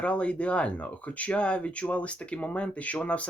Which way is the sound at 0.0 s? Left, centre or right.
Left.